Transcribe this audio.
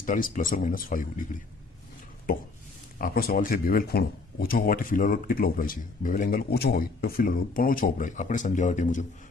45 plus or minus 5 degree. તો આપણો સવાલ છે, બેવેલ ખૂણો ઓછો હોવાથી ફિલર રોડ કેટલો વપરાય છે? બેવેલ એંગલ ઓછો હોય તો ફિલર રોડ પણ ઓછો વપરાય, આપણે સમજાવ્યા તે મુજબ.